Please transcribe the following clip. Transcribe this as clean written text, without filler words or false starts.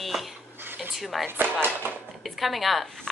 In 2 months, but it's coming up.